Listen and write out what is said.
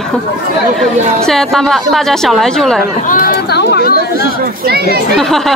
现在大家想来就来了。